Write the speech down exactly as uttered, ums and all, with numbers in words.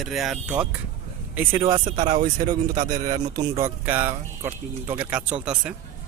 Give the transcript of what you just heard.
Doc এই সাইডেও আছে, তারা ওই সাইডেও কিন্তু তাদের নতুন ডক ডকের কাজ চলতেছে।